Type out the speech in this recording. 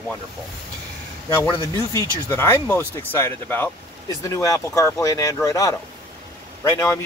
Wonderful. Now, one of the new features that I'm most excited about is the new Apple CarPlay and Android Auto. Right now I'm